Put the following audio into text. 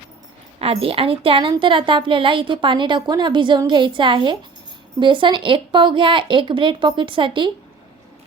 आधी आणि त्यानंतर आता आपल्याला इथे पाणी टाकून हा भिजवून घ्यायचा आहे. बेसन 1 पाव घ्या एक ब्रेड पॉकेटसाठी.